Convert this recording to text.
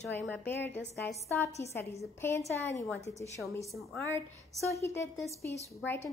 Enjoying my beer, this guy stopped. He said he's a painter and he wanted to show me some art. So he did this piece right in